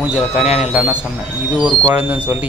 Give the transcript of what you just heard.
மூஞ்சில தனியாக நில்றான்னு சொன்னேன். இது ஒரு குழந்தைன்னு சொல்லிட்டு.